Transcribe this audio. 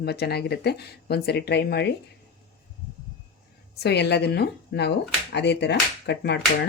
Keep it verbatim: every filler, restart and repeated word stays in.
ತುಂಬ ಚೆನ್ನಾಗಿರುತ್ತೆ. ಒಂದ್ಸರಿ ಟ್ರೈ ಮಾಡಿ. ಸೊ ಎಲ್ಲದನ್ನು ನಾವು ಅದೇ ಥರ ಕಟ್ ಮಾಡ್ಕೊಳ್ಳೋಣ.